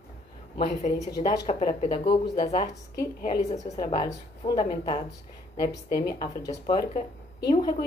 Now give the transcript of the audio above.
Uma referência didática para pedagogos das artes que realizam seus trabalhos fundamentados na episteme afrodiaspórica e um